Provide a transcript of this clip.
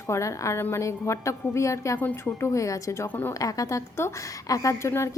করার। আর মানে ঘরটা খুবই আর কি এখন ছোট হয়ে গেছে, যখন ও একা থাকতো একার জন্য আর কি।